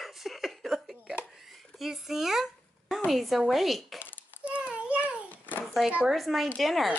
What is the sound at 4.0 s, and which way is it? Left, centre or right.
Babbling, left.